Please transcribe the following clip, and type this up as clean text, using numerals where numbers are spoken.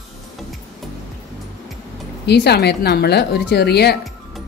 ഈ സമയത്ത് നമ്മൾ ഒരു ചെറിയ